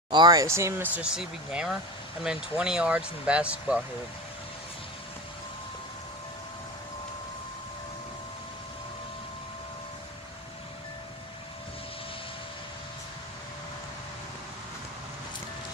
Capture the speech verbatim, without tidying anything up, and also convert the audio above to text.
Alright, see Mister C B Gamer. I'm in twenty yards in the basketball hoop.